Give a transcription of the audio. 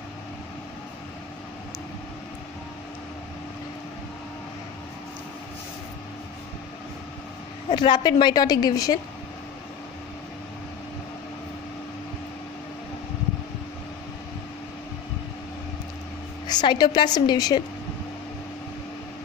Rapid mitotic division. Cytoplasm division.